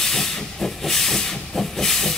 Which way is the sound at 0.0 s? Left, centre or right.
Centre.